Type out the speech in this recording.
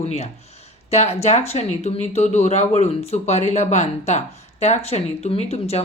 या. ज्या क्षणी तुम्ही तो दोरा वळून सुपारीला बांधता त्या क्षणी तुम्ही तुमच्या.